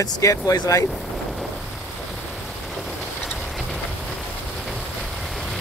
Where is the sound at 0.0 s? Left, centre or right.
Left.